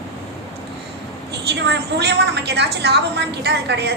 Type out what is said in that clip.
இது மூலியமாக நமக்கு ஏதாச்சும் லாபமான்னு கேட்டால் அது கிடையாது.